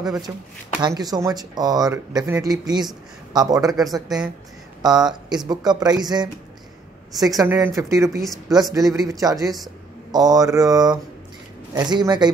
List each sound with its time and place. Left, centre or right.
0.3 s speech: centre